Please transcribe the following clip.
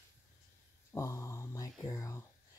Oh, my girl.